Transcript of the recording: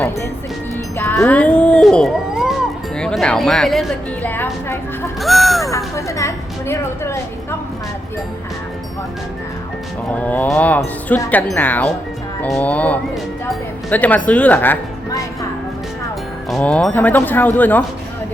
ไปเล่นสกีกัน โอ้ ยังไงก็หนาวมาก ไปเล่นสกีแล้วใช่ค่ะ เพราะฉะนั้นวันนี้เราก็เลยต้องมาเตรียมหาอุปกรณ์กันหนาว อ๋อ ชุดกันหนาว ใช่ อ๋อ รวมถึงเจ้าเบบี้ แล้วจะมาซื้อเหรอคะ ไม่ค่ะ เรามาเช่าค่ะ อ๋อทำไมต้องเช่าด้วยเนาะ เออ